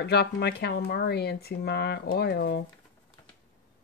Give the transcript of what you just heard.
Dropping my calamari into my oil.